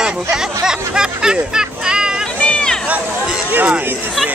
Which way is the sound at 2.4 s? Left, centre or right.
Left.